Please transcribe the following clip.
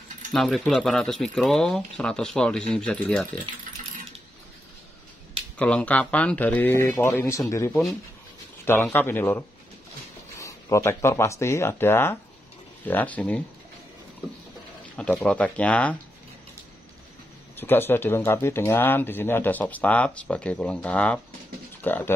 6800 mikro, 100 volt di sini bisa dilihat ya. Kelengkapan dari power ini sendiri pun sudah lengkap ini lur. Protektor pasti ada ya, di sini ada proteknya. Juga sudah dilengkapi dengan di sini ada soft start sebagai pelengkap, juga ada.